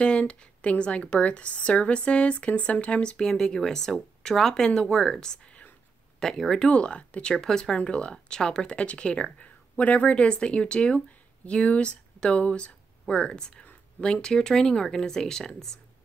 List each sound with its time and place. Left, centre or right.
0.0 s speech: centre
6.1 s speech: centre
6.7 s speech: centre